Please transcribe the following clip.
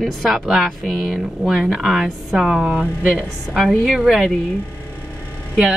Stop laughing when I saw this. Are you ready? Yeah,